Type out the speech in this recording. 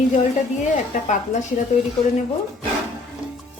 জলটা দিয়ে একটা পাতলা শিরা তৈরি করে নেব।